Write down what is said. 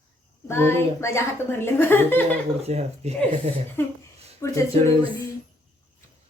Bye. माझ्या हात भरले. भेटूया पुढच्या हफ्ते. पुढच्या पुढच्या वेळेस. व्हिडिओमध्ये.